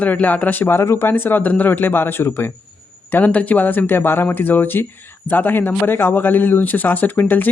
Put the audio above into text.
भेटले 1812 रुपये आणि सर्वात दर भेटले 1200 रुपये. त्यानंतरची बाजार समिती आहे बारामती जवळची. जात आहे नंबर 1. आवक आलेली 266 क्विंटलची.